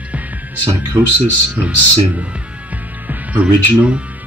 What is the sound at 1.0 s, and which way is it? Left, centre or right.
Speech, right.